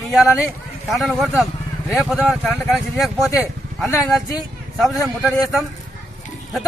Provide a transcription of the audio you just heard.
ఇవ్వాలని కరెంటును కోరుతున్నాం. రేపు కరెంటు కనెక్షన్ ఇవ్వకపోతే అందరం కలిసి సబ్ ముట్టడి చేస్తాం. పెద్ద.